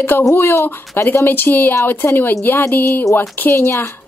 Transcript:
Huyo katika mechi ya watani wa jadi wa Kenya.